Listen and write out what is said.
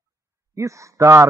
И стар.